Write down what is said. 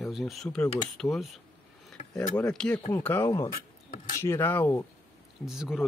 Melzinho super gostoso. Agora aqui é com calma tirar o desgrudar.